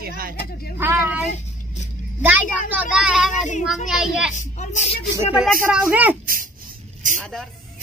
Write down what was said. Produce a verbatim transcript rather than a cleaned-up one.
Hi guys, हम लोग आए हैं, हमारी मम्मी आई है। कराओगे? आदर्श।